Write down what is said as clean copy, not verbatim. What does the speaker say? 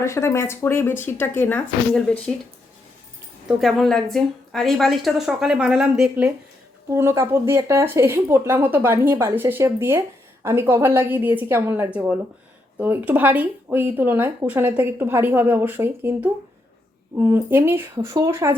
সাথে ম্যাচ করে এই বেডশিটটা কেনা, সিঙ্গেল বেডশিট। তো কেমন লাগছে? আর এই বালিশটা তো সকালে বানালাম দেখলে, পুরনো কাপড় দিয়ে একটা সেই পোটলা মতো বানিয়ে বালিশের শেপ দিয়ে আমি কভার লাগিয়ে দিয়েছি। কেমন লাগছে বলো তো? একটু ভারী ওই তুলনায়, কুশানের থেকে একটু ভারী হবে অবশ্যই, কিন্তু এমনি শো সাজিয়ে।